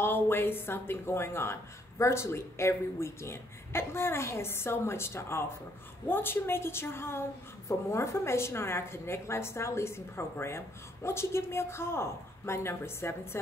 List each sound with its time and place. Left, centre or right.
0.0 s a woman's voice: left